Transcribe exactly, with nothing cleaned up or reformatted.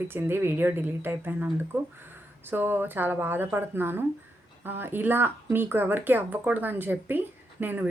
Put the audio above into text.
అనిపించింది video delete అయిపోయినందుకు. So చాలా బాధపడుతున్నాను. ఇలా మీకు ఎవరికి అవ్వకూడదని చెప్పి నేను.